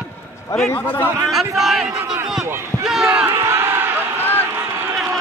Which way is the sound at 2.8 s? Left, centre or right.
Centre.